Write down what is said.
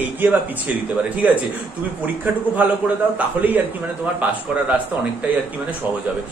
এগিয়ে বা পিছিয়ে দিতে পারে, ঠিক আছে? তুমি পরীক্ষাটুকু ভালো করে দাও, তাহলেই আর কি মানে তোমার পাশ করার রাস্তা অনেকটাই আর কি মানে সহজ হবে।